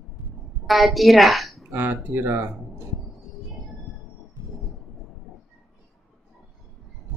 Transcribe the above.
Atira. Atira.